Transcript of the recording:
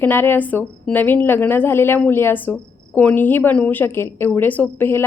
शिकणारे असो, नवीन लग्न झालेल्या मुली असो, कोणीही बनवू शकेल एवढे सोपे हे.